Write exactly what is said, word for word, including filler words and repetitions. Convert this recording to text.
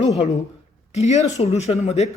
हळूहळू क्लिअर सोल्युशनमध्ये.